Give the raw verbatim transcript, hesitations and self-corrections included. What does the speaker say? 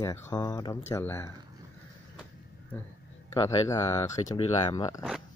Nhà kho đóng chà là. Các bạn thấy là khi trong đi làm á.